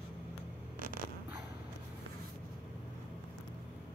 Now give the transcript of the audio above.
(no speech)